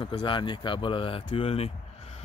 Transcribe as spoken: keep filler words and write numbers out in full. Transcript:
Az árnyékába le lehet ülni.